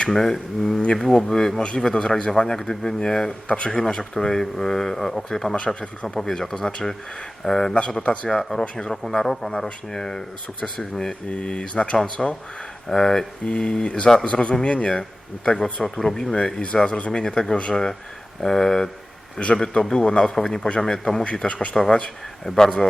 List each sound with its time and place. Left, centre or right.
0.1 s a man's voice: centre
5.5 s speech: left
6.1 s a man's voice: centre; by 8.3 s left
8.3 s a man's voice: centre
8.6 s speech: left
8.9 s a man's voice: centre
11.3 s speech: left
12.9 s a man's voice: centre
16.3 s a man's voice: left
21.2 s speech: left
22.4 s a man's voice: centre